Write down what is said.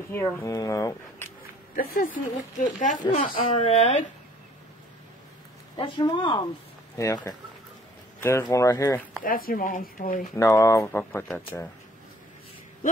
Here. No. This doesn't look good. That's not our egg. That's your mom's. Yeah, okay. There's one right here. That's your mom's, probably. No, I'll put that there.